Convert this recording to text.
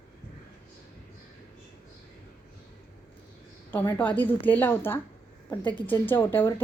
Tomato आधी धुतलेला होता, पण त्या किचनच्या ओट्यावर.